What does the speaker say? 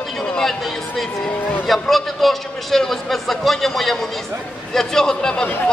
Ювенальної юстиції. Я проти того, щоб ширилось беззаконня в моєму місті. Для цього треба.